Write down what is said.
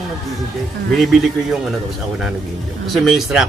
Nag-i-inject. Binibili ko yung ano, tapos ako na nag-inject. Kasi may instructor.